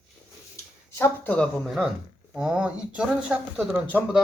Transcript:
샤프트가 보면은 이 저런 샤프트들은 전부 다.